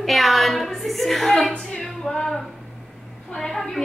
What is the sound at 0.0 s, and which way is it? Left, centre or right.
A woman's voice, centre.